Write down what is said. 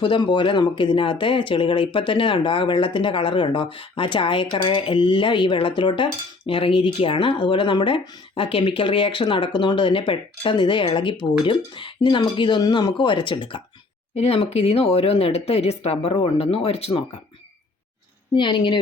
അത്ഭുതം പോലെ നമുക്കിതിനകത്തെ ചെളികൾ ഇപ്പം തന്നെ കണ്ടോ, ആ വെള്ളത്തിന്റെ കളറ് കണ്ടോ, ആ ചായക്കറ എല്ലാം ഈ വെള്ളത്തിലോട്ട് ഇറങ്ങിയിരിക്കുകയാണ്. അതുപോലെ നമ്മുടെ ആ കെമിക്കൽ റിയാക്ഷൻ നടക്കുന്നതുകൊണ്ട് തന്നെ പെട്ടെന്ന് ഇത് ഇളകിപ്പോരും. ഇനി നമുക്കിതൊന്ന് ഉരച്ചെടുക്കാം. ഇനി നമുക്കിതിൽ നിന്ന് ഓരോന്നെടുത്ത് ഒരു സ്ക്രബ്ബർ കൊണ്ടൊന്ന് ഉരച്ച് നോക്കാം. ഞാനിങ്ങനെ.